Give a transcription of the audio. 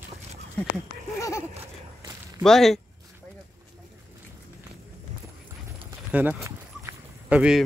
Bye, है ना। अभी।